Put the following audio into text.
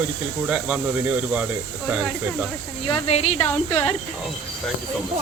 ഒരിക്കൽ കൂടെ വന്നതിന് ഒരുപാട് thanks കേട്ടോ. You are very down to earth. Thank you so much.